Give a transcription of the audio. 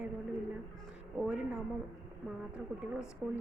ആയതുകൊണ്ട് പിന്നെ ഓരുണ്ടാകുമ്പോൾ മാത്രം കുട്ടികൾ സ്കൂളിൽ.